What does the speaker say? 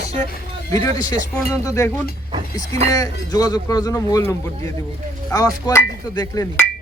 ভিডিওটি শেষ পর্যন্ত দেখুন, স্ক্রিনে যোগাযোগ করার জন্য মোবাইল নম্বর দিয়ে দেবো। আওয়াজ কোয়ালিটি তো দেখলেনই।